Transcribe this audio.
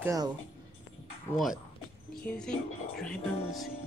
Go. What? Do you think Drybones